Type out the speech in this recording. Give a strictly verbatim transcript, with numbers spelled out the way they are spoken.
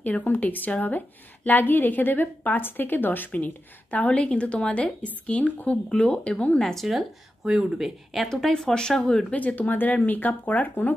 এরকম টেক্সচার হবে। লাগিয়ে রেখে দেবে পাঁচ থেকে দশ মিনিট, তাহলেই কিন্তু তোমাদের স্কিন খুব গ্লো এবং ন্যাচারাল হয়ে উঠবে। এতটাই ফর্সা হয়ে উঠবে যে তোমাদের আর মেকআপ করার কোনো